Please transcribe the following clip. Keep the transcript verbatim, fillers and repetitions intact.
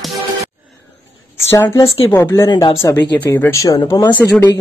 Star plus के popular and आप सभी के फेवरेट शो अनुपमा से जुड़ी एक।